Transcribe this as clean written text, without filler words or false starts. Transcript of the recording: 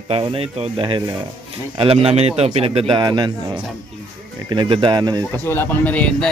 Tao na ito dahil alam namin ito ang pinagdadaanan. Oh. May pinagdadaanan ito. Kasi wala pang merienda.